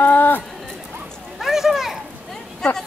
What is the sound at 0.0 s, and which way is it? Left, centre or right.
Run, left.